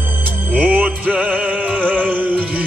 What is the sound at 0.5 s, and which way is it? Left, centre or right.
Music, right.